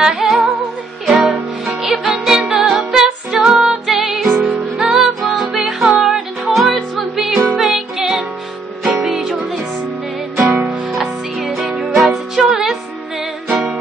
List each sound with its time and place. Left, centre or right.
0.0 s music: centre
11.0 s music: centre